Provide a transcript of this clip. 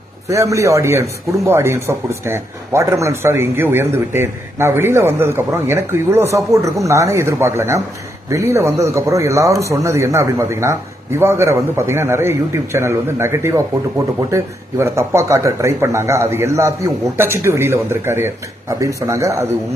Family audience, குடும்ப ஆடியன்ஸாக பிடிச்சிட்டேன். Watermelon star எங்கேயோ உயர்ந்து விட்டேன். நான் வெளியில வந்ததுக்கப்புறம் எனக்கு இவ்வளோ சப்போர்ட் இருக்கும் நானே எதிர்பார்க்கலங்க. வெளியில வந்ததுக்கப்புறம் எல்லாரும் சொன்னது என்ன அப்படின்னு பார்த்தீங்கன்னா, திவாகரை வந்து பார்த்தீங்கன்னா நிறைய யூடியூப் சேனல் வந்து நெகட்டிவா போட்டு போட்டு போட்டு இவரை தப்பா காட்ட ட்ரை பண்ணாங்க. அது எல்லாத்தையும் உடைச்சிட்டு வெளியில வந்திருக்காரு அப்படின்னு சொன்னாங்க. அது.